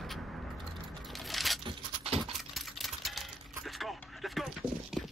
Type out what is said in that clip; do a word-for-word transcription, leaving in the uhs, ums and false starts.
Let's go, let's go.